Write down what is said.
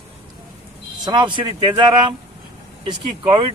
Son of Shri Tejaram, इसकी Covid